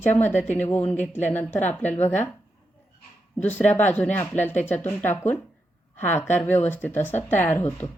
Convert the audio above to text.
च्या मदतीने ओवून घेतल्यानंतर आपल्याला बघा दुसऱ्या बाजूने आपल्याला त्याच्यातून टाकून हा आकार व्यवस्थित असा तयार होतो.